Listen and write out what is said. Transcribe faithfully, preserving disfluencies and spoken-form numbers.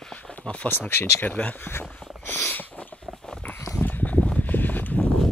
A fasznak sincs kedve.